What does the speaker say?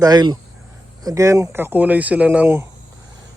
Dahil again, kakulay sila ng